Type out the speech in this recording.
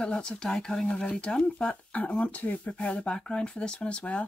Got lots of die cutting already done, but I want to prepare the background for this one as well.